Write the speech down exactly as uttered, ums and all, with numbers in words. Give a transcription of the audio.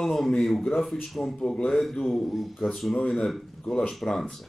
I u grafičkom pogledu, kad su novine gola špranca.